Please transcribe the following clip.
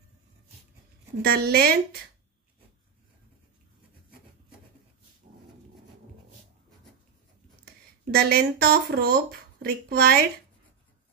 The length of rope required.